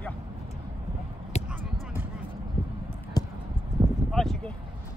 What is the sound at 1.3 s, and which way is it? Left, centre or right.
Basketball bounce, left.